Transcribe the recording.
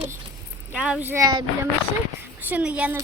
Я вже біля машини. Машини я не.